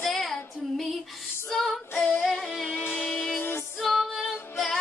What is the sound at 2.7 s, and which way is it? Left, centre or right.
Music, left.